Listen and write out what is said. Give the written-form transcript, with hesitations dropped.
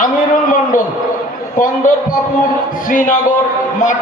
আমিরুল মণ্ডল, কন্দর্পপুর, Srinagar.